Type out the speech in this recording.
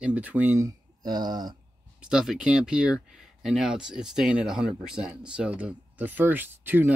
in between stuff at camp here, and now it's staying at 100%. So the first two